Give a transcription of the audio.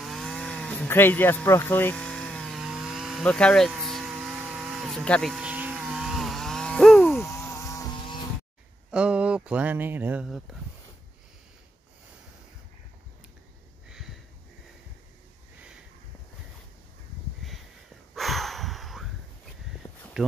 Some crazy ass broccoli, some more carrots, and some cabbage. Woo! Oh, planet up.